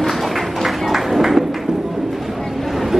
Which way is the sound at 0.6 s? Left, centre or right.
Centre.